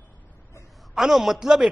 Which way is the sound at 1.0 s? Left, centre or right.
Centre.